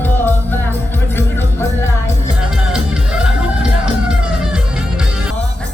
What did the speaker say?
บอกมามือถือรุ่นคนหลาย ลูกเจ้า